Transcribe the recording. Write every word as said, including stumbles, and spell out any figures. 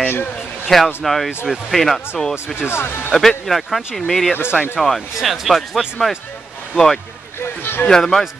And cow's nose with peanut sauce, which is a bit, you know, crunchy and meaty at the same time. Sounds But what's the most, like, you know, the most